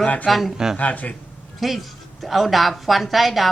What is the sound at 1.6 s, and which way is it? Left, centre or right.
A woman's voice, centre.